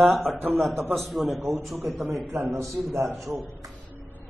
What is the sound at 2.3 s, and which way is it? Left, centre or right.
A man's voice, right.